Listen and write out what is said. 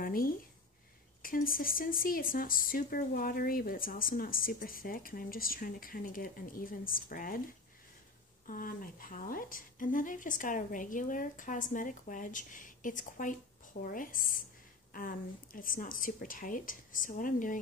Runny consistency. It's not super watery, but it's also not super thick, and I'm just trying to kind of get an even spread on my palette. And then I've just got a regular cosmetic wedge. It's quite porous. It's not super tight. So what I'm doing